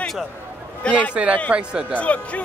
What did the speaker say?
He ain't say that. Christ said that.